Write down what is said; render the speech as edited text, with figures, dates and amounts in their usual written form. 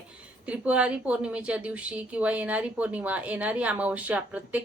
त्रिपुरारी पौर्णिमेच्या दिवशी किंवा येणारी पौर्णिमा, येणारी अमावस्या, प्रत्येक.